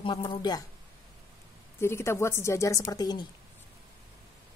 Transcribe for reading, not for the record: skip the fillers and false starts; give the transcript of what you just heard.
Marmor udah. Jadi kita buat sejajar seperti ini.